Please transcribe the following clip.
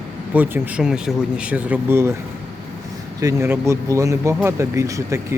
Потім, що ми сьогодні ще зробили? Сьогодні робот було небагато, більше такі.